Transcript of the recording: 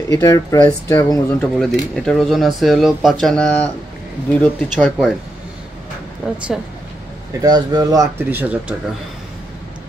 এটার প্রাইসটা এবং ওজনটা বলে দিই। এটার ওজন আছে হলো 5 আনা 2 রত্তি 6 পয়েন্ট। আচ্ছা, এটা আসবে হলো 38,000 টাকা।